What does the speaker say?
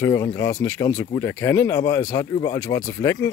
Sörengras nicht ganz so gut erkennen, aber es hat überall schwarze Flecken.